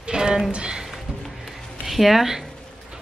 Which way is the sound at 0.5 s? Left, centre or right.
Right.